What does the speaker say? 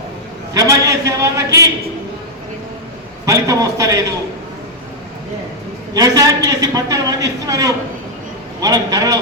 శ్రమ చేసే వాళ్ళకి ఫలితం వస్తలేదు. వ్యవసాయం చేసి పంటలు పండిస్తున్నారు, వాళ్ళకి ధరలు.